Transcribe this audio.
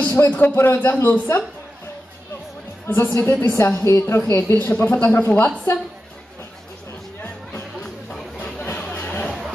Швидко переодягнувся. Засвітитися і трохи більше пофотографуватися.